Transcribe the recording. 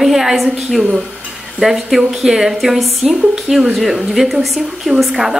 Reais o quilo. Deve ter o quê? Deve ter uns 5 quilos, devia ter uns 5 quilos cada.